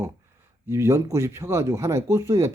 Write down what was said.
이 연꽃이 펴가지고 하나의 꽃송이가.